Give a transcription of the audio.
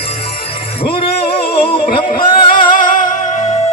Guru Brahma.